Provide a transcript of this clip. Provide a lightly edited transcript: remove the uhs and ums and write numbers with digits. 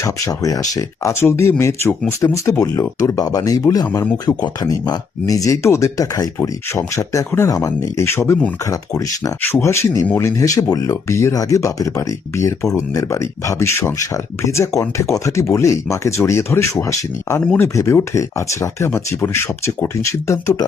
ঝাপসা হয়ে আসে। আঁচল দিয়ে মেয়ের চোখ মুছতে মুছতে বলল, তোর বাবা নেই বলে আমার মুখেও কথা নেই মা, নিজেই তো ওদেরটা খাই পড়ি, সংসারটা এখন আর আমার নেই, এইসবে মন খারাপ করিস না। সুহাসিনী মলিন হেসে বলল, বিয়ের আগে বাপের বাড়ি, বিয়ের পর অন্যের বাড়ি, ভাবিস সংসার। ভেজা কণ্ঠে কথাটি বলেই মাকে জড়িয়ে ধরে সুহাসিনী। আনমনে ভেবে ওঠে, আজ রাতে আমার জীবনের সবচেয়ে কঠিন সিদ্ধান্তটা।